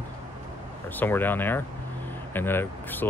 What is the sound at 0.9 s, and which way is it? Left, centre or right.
Speech, centre.